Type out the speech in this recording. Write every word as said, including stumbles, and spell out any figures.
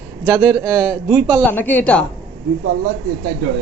যাদের দুই পাল্লা নাকি এটা? দুই পাল্লা চার।